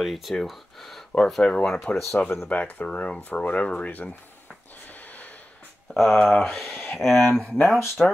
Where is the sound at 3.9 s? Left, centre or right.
Left.